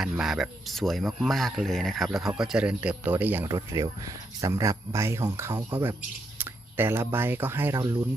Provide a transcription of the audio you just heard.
มาแบบสวยมากๆเลยนะครับ แล้วเขาก็เจริญเติบโตได้อย่างรวดเร็วสำหรับใบของเขาก็แบบ แต่ละใบก็ให้เราลุ้น